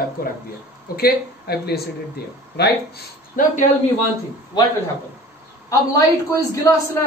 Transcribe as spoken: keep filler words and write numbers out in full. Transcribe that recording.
को रख दिया। Okay, I placed it there, right? Now tell me one thing, what will happen? अब light को इस गिलास स्लैब।